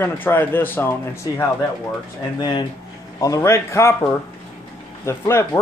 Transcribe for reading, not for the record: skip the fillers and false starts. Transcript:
Going to try this on and see how that works. And then on the red copper, the flip, we're